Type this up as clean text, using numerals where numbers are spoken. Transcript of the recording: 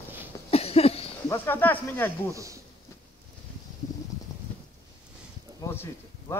Вас когда сменять будут? Молчите.